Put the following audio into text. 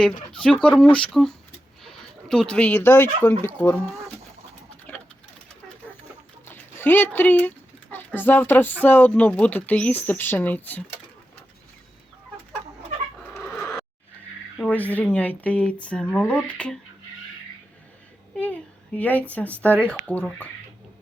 В цю кормушку тут виїдають комбікорм. Хитрі. Завтра все одно будете їсти пшеницю. Ось зрівняйте яйце молодки і яйця старих курок.